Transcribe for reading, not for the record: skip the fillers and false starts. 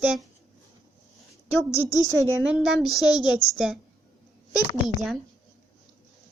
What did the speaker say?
Yok, ciddi söylüyorum. Önümden bir şey geçti. Bekleyeceğim.